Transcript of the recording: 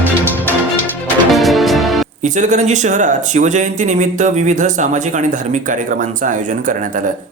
इचलकरंजी शहरात शिवजयंतीनिमित्त विविध सामाजिक आणि धार्मिक कार्यक्रमांचं आयोजन करण्यात आलं.